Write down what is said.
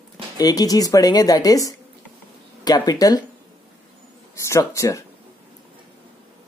एक ही चीज पढ़ेंगे, that is capital structure.